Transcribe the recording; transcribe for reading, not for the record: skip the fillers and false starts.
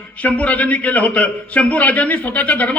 शंभूराजांनी केलं होतं. शंभूराजांनी स्वतःच्या धर्मा.